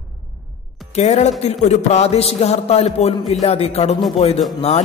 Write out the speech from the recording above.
കേരളത്തിൽ ഒരു പ്രാദേശിക ഹർത്താൽ പോലും ഇല്ലാതെ കടന്നുപോയത് 4.